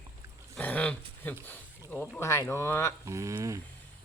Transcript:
โอ้ผู้ให้เนาะ อืม